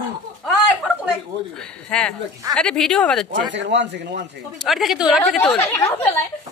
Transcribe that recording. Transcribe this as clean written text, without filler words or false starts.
হ্যাঁ, আরে ভিডিও হবা যাচ্ছে। One second, one second, one second. ওর থেকে তোল, ওর থেকে তোল।